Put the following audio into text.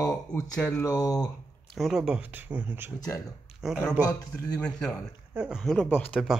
Uccello. È un robot. Come non c'è? Uccello. È un È un robot tridimensionale. È un robot e basta.